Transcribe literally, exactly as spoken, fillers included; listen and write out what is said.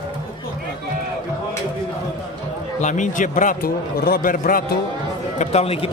La minge Bratu, Robert Bratu, capitanul echipei.